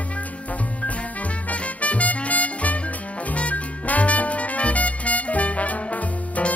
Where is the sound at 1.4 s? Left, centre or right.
Left.